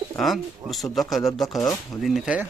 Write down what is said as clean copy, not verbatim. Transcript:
تمام. بصوا الدكر ده، الدكر اهو، ودي النتايه.